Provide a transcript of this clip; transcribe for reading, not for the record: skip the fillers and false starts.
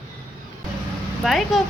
Bye.